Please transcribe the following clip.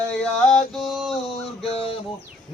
దుర్గము.